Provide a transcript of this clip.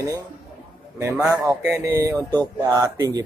Ini memang oke nih untuk tinggi.